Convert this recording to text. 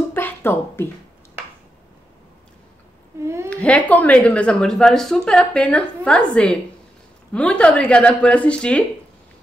Super top. Recomendo, meus amores, vale super a pena fazer. Muito obrigada por assistir.